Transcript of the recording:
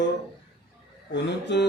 अंदूच.